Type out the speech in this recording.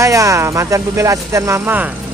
Ya, mantan pemilik asisten mama.